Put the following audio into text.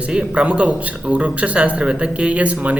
ప్రముఖ వృక్ష శాస్త్రవేత్త కెఎస్.